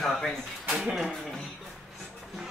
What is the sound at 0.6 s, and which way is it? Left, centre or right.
Speech, centre.